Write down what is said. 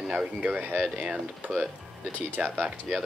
And now we can go ahead and put the T-tap back together.